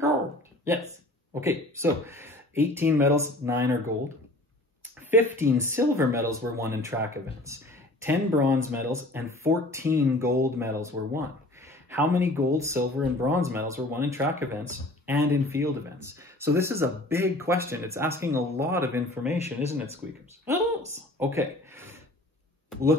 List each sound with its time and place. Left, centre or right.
1.3 s speech: centre
5.1 s speech: centre
19.2 s speech: centre
20.4 s a sound: centre
22.7 s speech: centre